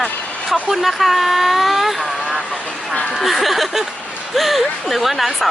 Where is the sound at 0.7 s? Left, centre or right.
Centre.